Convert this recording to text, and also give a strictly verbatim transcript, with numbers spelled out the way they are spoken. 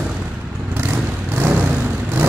(no speech)